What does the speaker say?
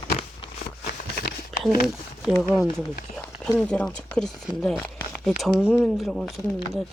얘가 먼저 볼게요. 편지랑 체크리스트인데, 전국민들이라고 썼는데.